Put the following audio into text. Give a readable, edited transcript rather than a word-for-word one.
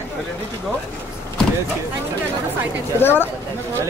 Ready to go? Yes. I need another 5-10 minutes.